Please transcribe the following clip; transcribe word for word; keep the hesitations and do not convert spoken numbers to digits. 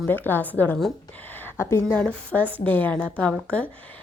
മുമ്പേ ക്ലാസ് തുടങ്ങും. അപ്പോൾ ഇന്നാണ് ഫസ്റ്റ് ഡേ ആണ്. അപ്പോൾ അവൾക്ക്.